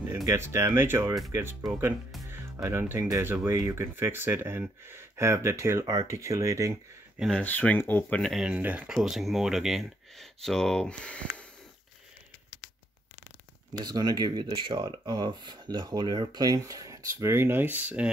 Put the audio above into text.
It gets damaged or it gets broken, I don't think there's a way you can fix it and have the tail articulating in a swing open and closing mode again. So I'm just gonna give you the shot of the whole airplane. It's very nice.